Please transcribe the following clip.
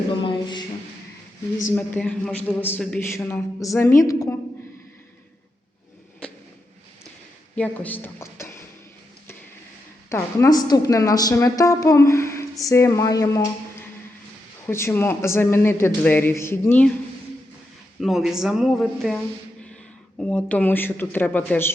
Думаю, що візьмете, можливо, собі що на замітку. Якось так от. Так, наступним нашим етапом це хочемо замінити двері вхідні, нові замовити. От, тому що тут треба теж.